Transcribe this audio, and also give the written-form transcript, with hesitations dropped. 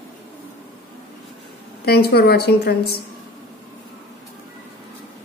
Thanks for watching friends.